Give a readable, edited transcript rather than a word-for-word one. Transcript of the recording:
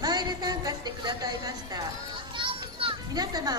前で参加してくださいました。皆様。